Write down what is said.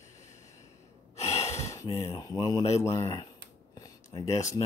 Man, when will they learn? I guess not.